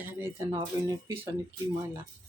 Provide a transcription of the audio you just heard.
এই যে নবীনের পিছনে কি ময়লা।